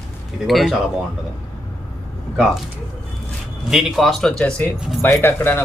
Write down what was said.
ఇది కూడా చాలా బాగుంటుంది. ఇంకా దీని కాస్ట్ వచ్చేసి బయట ఎక్కడైనా.